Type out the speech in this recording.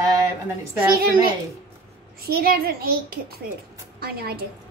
And then it's there for me. She doesn't eat cooked food. I know I do.